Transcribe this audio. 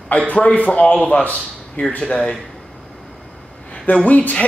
I pray for all of us here today that we